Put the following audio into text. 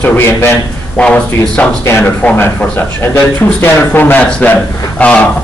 To reinvent, one wants to use some standard format for such. And there are two standard formats that